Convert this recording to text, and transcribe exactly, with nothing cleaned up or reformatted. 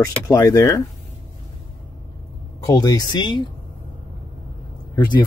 Supply there. Cold A C. Here's the